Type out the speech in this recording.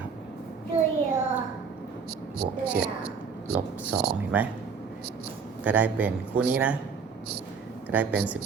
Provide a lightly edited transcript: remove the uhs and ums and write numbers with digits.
บวก7ลบ2เห็นไหม ก็ได้เป็นคู่นี้นะ ก็ได้เป็น